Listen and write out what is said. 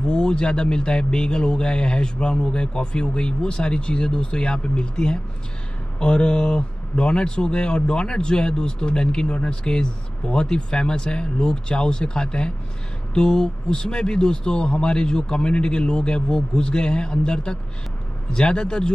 वो ज़्यादा मिलता है। बेगल हो गया या हैश ब्राउन हो गए, कॉफ़ी हो गई, वो सारी चीज़ें दोस्तों यहाँ पे मिलती हैं। और डोनट्स हो गए, और डोनट्स जो है दोस्तों डंकिन डोनट्स के बहुत ही फेमस है, लोग चाव से खाते हैं। तो उसमें भी दोस्तों हमारे जो कम्युनिटी के लोग हैं वो घुस गए हैं अंदर तक। ज़्यादातर जो।